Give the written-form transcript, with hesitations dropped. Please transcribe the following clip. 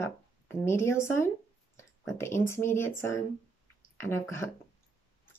Got the medial zone, got the intermediate zone, and I've got